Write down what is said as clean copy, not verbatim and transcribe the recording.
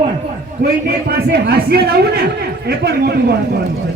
કોઈને પાસે હાસ્ય લાવવું ને એ પણ મોટું મહત્વનું છે.